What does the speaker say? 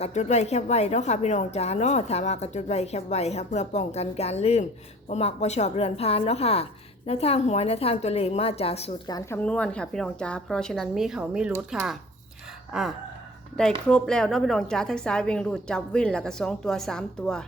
กจดไว้แคปไว้เนาะค่ะพี่น้องจ๋าเนาะถามว่ากจดไว้แคปไว้ค่ะเพื่อป้องกันการลืมบ่มักบ่ชอบเลื่อนผ่านเนาะค่ะแนวทางหวยแนวทางตัวเลขมาจากสูตรการคำนวณค่ะพี่น้องจ๋าเพราะฉะนั้นมีเขามีหลุดค่ะ ได้ครบแล้วเนาะพี่น้องจ๋าทักษะวิ่งรูดจับวิ่นแล้วก็2ตัว3ตัว